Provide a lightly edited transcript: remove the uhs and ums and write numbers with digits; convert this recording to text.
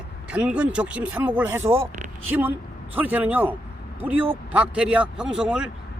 단근 적심 삽목을 해서 심은 서리태는요, 뿌리혹 박테리아 형성을